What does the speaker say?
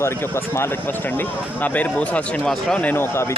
వారికి ఒక small request అండి. నా పేరు బూసా శ్రీనివాసరావు. నేను ఒక